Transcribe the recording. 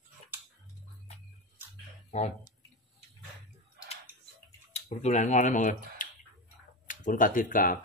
Ngon. Cuốn cừu này ngon đấy mọi người. Cuốn cả thịt cả.